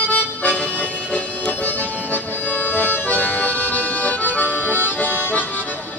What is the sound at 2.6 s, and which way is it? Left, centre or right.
Music, left.